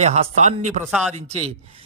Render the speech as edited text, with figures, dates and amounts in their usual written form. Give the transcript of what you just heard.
హస్తాన్ని ప్రసాదించే.